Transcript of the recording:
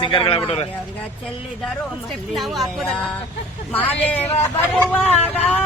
ಸಿಂಗರ್ಗಳಾಗ್ಬಿಟ್ಟವ್ರೆ. ಅವ್ರಿಗ ಚೆಲ್ಲಿದರು ಮಲ್ಲಿಗೆಯ. ಮಾದೇವ ಬರುವಾಗ.